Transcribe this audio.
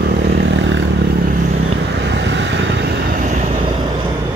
(no speech)